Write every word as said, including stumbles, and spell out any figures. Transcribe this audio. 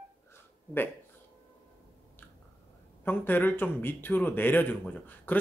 네. 형태를 좀 밑으로 내려주는 거죠.